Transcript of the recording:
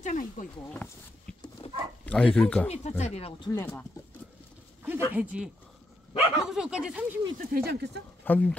있잖아, 이거. 아니, 그러니까. 30m짜리라고 둘레가. 그러니까 되지. 여기서 여기까지 30m 되지 않겠어? 30m.